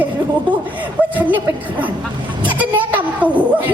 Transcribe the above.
รู้ว่าฉันเนี่ยเป็นใครฉันจะแนะนำตัว